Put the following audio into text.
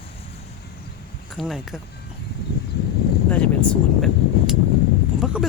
ข้างในก็ น่าจะเป็นศูนย์แบบ ผมว่าก็เป็น